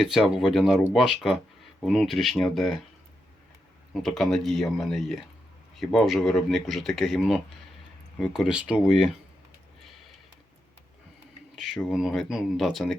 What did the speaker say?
Ця водяна рубашка внутрішня, де, ну, така надія в мене є. Хіба вже виробник вже таке гімно використовує, що воно геть. Ну, да, це не.